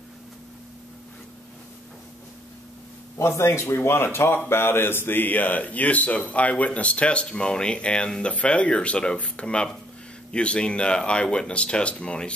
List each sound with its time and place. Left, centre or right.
3.2 s speech: left